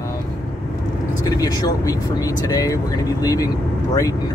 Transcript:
It's going to be a short week for me today. We're going to be leaving bright and